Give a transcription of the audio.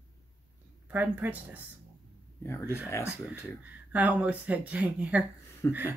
Pride and Prejudice. Yeah, or just ask them to. I almost said Jane Eyre.